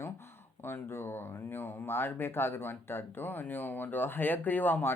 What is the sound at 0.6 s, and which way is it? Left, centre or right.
Speech, left.